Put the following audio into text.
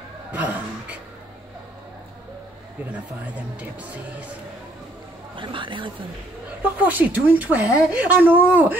Punk. You're gonna fire them dipsies. What about an elephant? Look what she's doing to her. I know.